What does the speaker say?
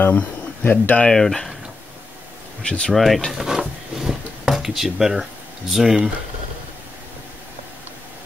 That diode, which is right, get you a better zoom.